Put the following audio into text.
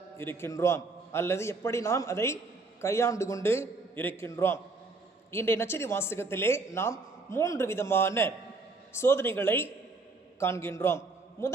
இருக்கின்றோம், அல்லது எப்படி நாம் அதை கையாண்டு கொண்டு இருக்கின்றோம்? இன்றைய நற்செய்தி வாசகத்திலே நாம் மூன்று விதமான சோதனைகளை காண்கின்றோம்.